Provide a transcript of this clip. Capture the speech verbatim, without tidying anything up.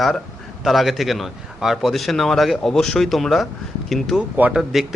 আর তার আগে থেকে নয়। আর পজেশন নেওয়ার আগে অবশ্যই তোমরা কিন্তু কোয়ার্টার দেখতে।